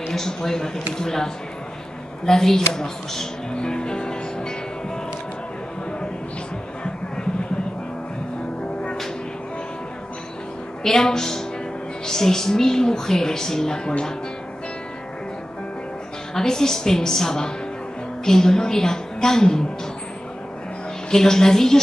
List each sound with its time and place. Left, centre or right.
0.1 s a woman's voice: centre
3.5 s music: left
10.8 s a woman's voice: centre
16.3 s a woman's voice: centre
21.1 s a woman's voice: centre